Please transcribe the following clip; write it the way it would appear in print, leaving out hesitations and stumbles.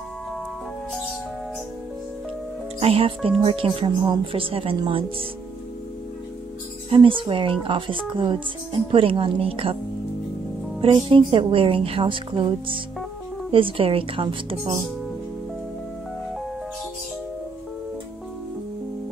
I have been working from home for 7 months. I miss wearing office clothes and putting on makeup, but I think that wearing house clothes is very comfortable.